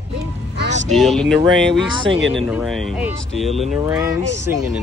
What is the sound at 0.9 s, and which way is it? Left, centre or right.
Speech, centre.